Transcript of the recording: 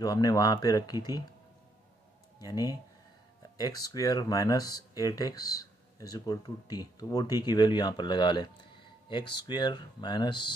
जो हमने वहाँ पे रखी थी, यानी x square minus 8x is equal to t, तो वो टी की वैल्यू यहाँ पर लगा लें, x square minus.